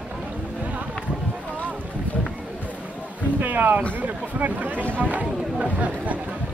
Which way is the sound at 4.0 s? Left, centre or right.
Right.